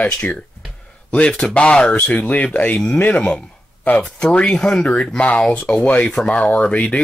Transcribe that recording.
Last year, lived to buyers who lived a minimum of 300 miles away from our RV